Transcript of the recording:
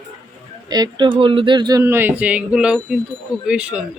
একটা হলুদের জন্য এই যে এগুলোও কিন্তু খুবই সুন্দর।